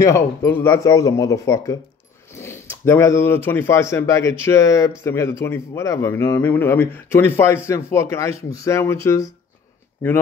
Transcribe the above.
Yo, that was a motherfucker. Then we had the little 25-cent bag of chips. Then we had the 20, whatever, you know what I mean? I mean, 25-cent fucking ice cream sandwiches.